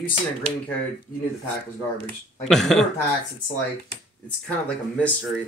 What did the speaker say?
You've seen a green code, you knew the pack was garbage. Like newer packs, it's like, it's kind of like a mystery.